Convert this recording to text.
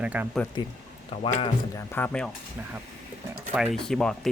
ในการเปิดติด แต่ว่าสัญญาณภาพไม่ออกนะครับ ไฟคีย์บอร์ดติด